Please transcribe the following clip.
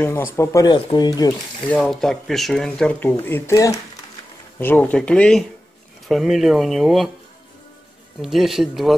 У нас по порядку идет, я вот так пишу Интертул ИТ, желтый клей, фамилия у него 10.